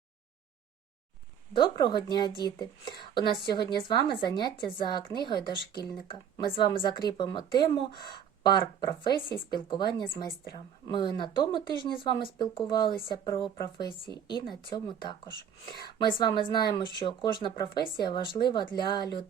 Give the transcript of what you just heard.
Доброго дня, діти! У нас сьогодні з вами заняття за книгою дошкільника. Ми з вами закріпимо тему «Парк професій. Спілкування з майстрами». Ми на тому тижні з вами спілкувалися про професії і на цьому також. Ми з вами знаємо, що кожна професія важлива для людини.